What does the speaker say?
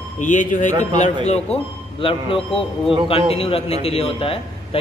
ये जो है कि ब्लड फ्लो को वो कंटिन्यू रखने के लिए होता है।